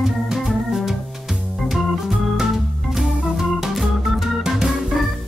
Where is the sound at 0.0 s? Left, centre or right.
Centre.